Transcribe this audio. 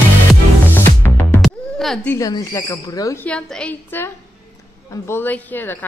Nou, Dylan is lekker broodje aan het eten. Een bolletje, daar kan